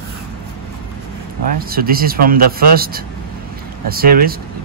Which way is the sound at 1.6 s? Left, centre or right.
Right.